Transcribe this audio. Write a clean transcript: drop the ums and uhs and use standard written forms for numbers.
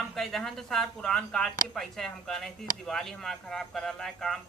हम कह दहन तो सार पुरान काट के पैसा हमका नहीं थी, दिवाली हमार खराब करला है, काम।